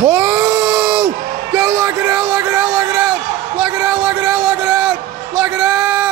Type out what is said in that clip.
Oh! Go, lock it out, lock it out, lock it out! Lock it out, lock it out, lock it out! Lock it out!